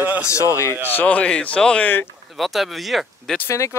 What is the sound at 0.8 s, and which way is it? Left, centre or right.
Speech, left.